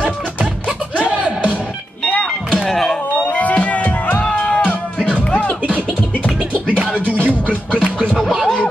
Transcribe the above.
You gotta do you, cause nobody.